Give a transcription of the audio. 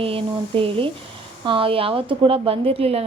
ಏನು ಅಂತ ಹೇಳಿ. ಯಾವತ್ತೂ ಕೂಡ ಬಂದಿರಲಿಲ್ಲ.